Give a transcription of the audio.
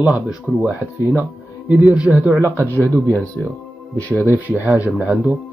الله باش كل واحد فينا يدير جهده على قد جهده bien sûr، باش يضيف شي حاجة من عنده.